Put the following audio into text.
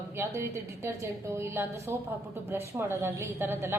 ಯಾವುದೇ ರೀತಿ ಡಿಟರ್ಜೆಂಟು ಇಲ್ಲಾಂದರೆ ಸೋಪ್ ಹಾಕ್ಬಿಟ್ಟು ಬ್ರಷ್ ಮಾಡೋದಾಗಲಿ, ಈ ಥರದ್ದೆಲ್ಲ.